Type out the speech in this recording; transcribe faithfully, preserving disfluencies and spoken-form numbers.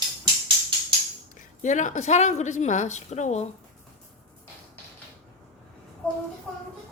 얘랑 사랑 그러지 마. 시끄러워. 공기 공기.